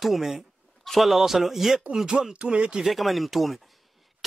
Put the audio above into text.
Mtume sallallahu alaihi wasallam, ye kumjua mtume ye kivyake kama ni mtume.